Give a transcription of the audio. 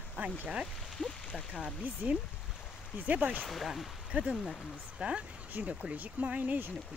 Ancak mutlaka bize başvuran kadınlarımızda jinekolojik muayene, jinekolojik